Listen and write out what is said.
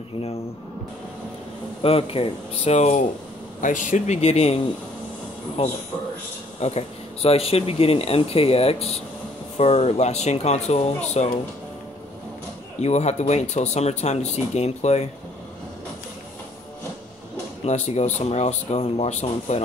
You know. Okay, so I should be getting. Hold on. First. Okay, so I should be getting MKX for last gen console, so you will have to wait until summertime to see gameplay. Unless you go somewhere else to go and watch someone play it.